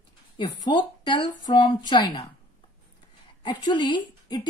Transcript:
A folk tale from China. Actually, it